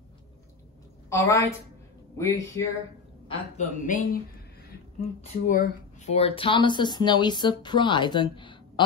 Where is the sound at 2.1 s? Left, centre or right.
Centre.